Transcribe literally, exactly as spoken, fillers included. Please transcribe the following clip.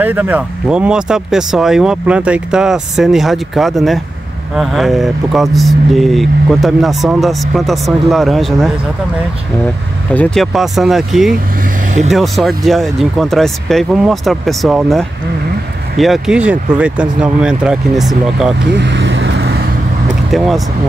Aí, Damião. Vamos mostrar pro pessoal aí uma planta aí que tá sendo erradicada, né? Uhum. É, por causa de, de contaminação das plantações de laranja, né? Exatamente. É. A gente ia passando aqui e deu sorte de, de encontrar esse pé e vamos mostrar pro pessoal, né? Uhum. E aqui, gente, aproveitando que nós vamos entrar aqui nesse local aqui, aqui tem umas,